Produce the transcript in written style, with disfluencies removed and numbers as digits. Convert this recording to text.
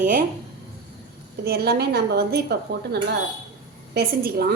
இது எல்லாமே நம்ம வந்து இப்போ போட்டு நல்லா பிசைஞ்சிக்கலாம்.